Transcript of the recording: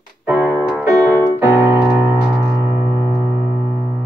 (no speech)